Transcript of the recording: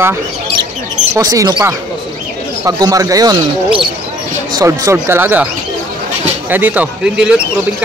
Posino pa. Pag kumarga yon, solve talaga. Kaya dito, Green Dilute, Proving.